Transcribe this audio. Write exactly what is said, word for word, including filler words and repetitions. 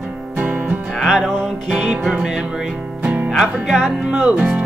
I don't keep her memory, I've forgotten most.